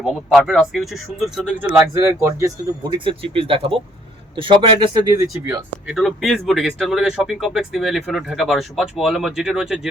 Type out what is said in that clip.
মোহাম্মদ পারভেজ। আজকে কিছু সুন্দর সুন্দর কিছু লাক্সারি গর্জিয়াস কিছু বুটিক্সের থ্রি পিস দেখাবো। তো শপের অ্যাড্রেসটা দিয়ে দিচ্ছি ভিউয়ার্স। এটা হলো PS boutique, Eastern Mallika shopping complex, New Elephant Road, Dhaka 1205। Mobile number যেটা রয়েছে।